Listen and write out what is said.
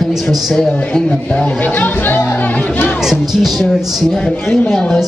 Things for sale in the back. Some t-shirts. We have an email list.